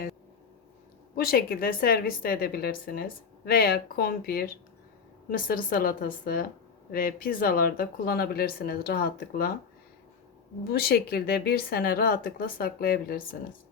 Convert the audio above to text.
Bu şekilde servis de edebilirsiniz. Veya kumpir, mısır salatası ve pizzalarda kullanabilirsiniz rahatlıkla. Bu şekilde bir sene rahatlıkla saklayabilirsiniz.